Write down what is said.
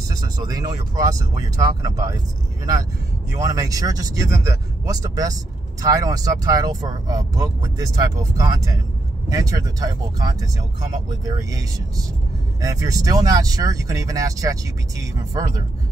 Assistant, so they know your process, what you're talking about. If you're not, you want to make sure, just give them the what's the best title and subtitle for a book with this type of content. Enter the type of contents and it'll come up with variations. And if you're still not sure, you can even ask ChatGPT even further.